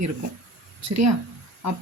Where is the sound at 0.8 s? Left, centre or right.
Right.